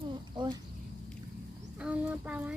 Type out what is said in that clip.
โอ้ย เอาเนื้อปลามา